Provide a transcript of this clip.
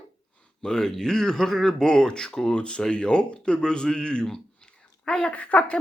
Мені, грибочку, це я тебе з'їм. А якщо ти